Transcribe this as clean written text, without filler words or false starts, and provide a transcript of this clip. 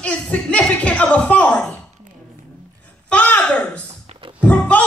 Is significant of authority. Fathers provoke.